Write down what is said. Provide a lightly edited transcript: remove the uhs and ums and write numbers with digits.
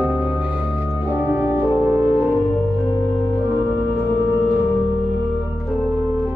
(no speech)